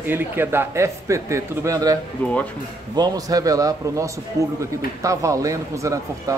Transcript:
Ele que é da FPT. Tudo bem, André? Tudo ótimo. Vamos revelar para o nosso público aqui do Tá Valendo com o Zé Furtado.